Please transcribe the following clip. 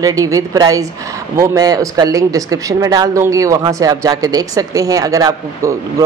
Already with price, वो मैं उसका लिंक डिस्क्रिप्शन में डाल दूँगी, वहाँ से आप जाके देख सकते हैं। अगर आपको।